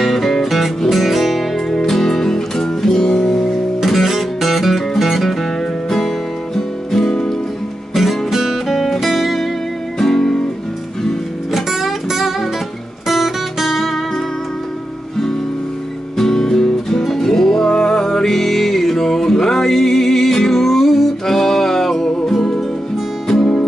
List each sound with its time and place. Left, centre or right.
0.0 s music: centre; by 3.3 s left
3.8 s music: centre
7.9 s music: centre
9.9 s music: centre
11.5 s music: centre
16.2 s music: centre